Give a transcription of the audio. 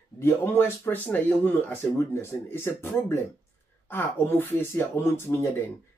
Deɛ ɔmo express na yɛhu no as a rudeness no is a problem a ɔmo face a ɔmo ntumi nyɛ den.